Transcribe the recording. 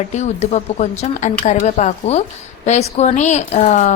ఉద్దిపప్పు కొంచెం అండ్ కరివేపాకు వేసుకొని.